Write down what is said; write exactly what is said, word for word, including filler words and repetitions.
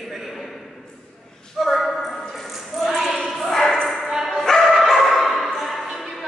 Ready? Over. Nice. That was. You gotta keep your.